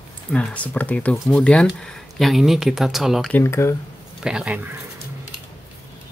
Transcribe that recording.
Nah, seperti itu. Kemudian yang ini kita colokin ke PLN.